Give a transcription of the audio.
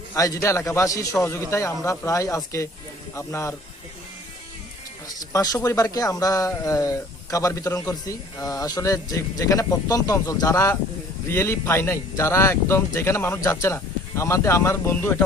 আয়োজিত এলাকাবাসীর সহযোগিতায় আমরা প্রায় আজকে আপনার 500 পরিবারকে আমরা খাবার বিতরণ করছি। আসলে যেখানে প্রত্যন্ত অঞ্চল, যারা রিয়েলি পায় নাই, যারা একদম যেখানে মানুষ যাচ্ছে না, আমার বন্ধু এটা।